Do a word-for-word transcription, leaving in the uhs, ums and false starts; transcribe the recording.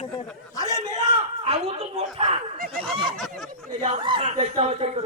अरे मेरा. आवो तो मोठा. मेरा चेष्टा मस्करी.